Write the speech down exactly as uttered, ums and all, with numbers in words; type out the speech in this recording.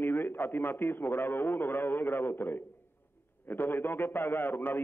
Nivel, astigmatismo grado uno, grado dos, grado tres. Entonces yo tengo que pagar una